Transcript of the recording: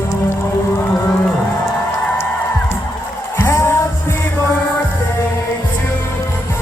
Happy birthday to.